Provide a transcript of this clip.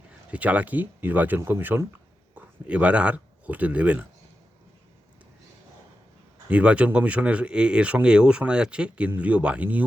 সেই চালাকি নির্বাচন কমিশন এবার আর হতে দেবে না। নির্বাচন কমিশনের এর সঙ্গে এও শোনা যাচ্ছে কেন্দ্রীয় বাহিনীও।